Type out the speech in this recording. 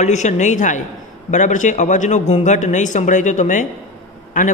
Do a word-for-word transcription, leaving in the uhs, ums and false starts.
Pollution નહીં થાય, બરાબર છે, અવાજનો ઘોંઘાટ નહીં સંભળાય, તો તમે આને.